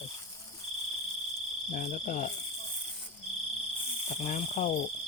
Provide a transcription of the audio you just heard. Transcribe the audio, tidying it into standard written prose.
นะแล้วก็ ตักน้ำเข้า